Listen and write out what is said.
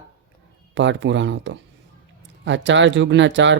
પાઠ પુરાણો હતો. આ ચાર યુગના ચાર.